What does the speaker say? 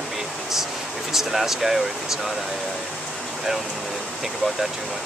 If it's the last guy or if it's not, I don't think about that too much.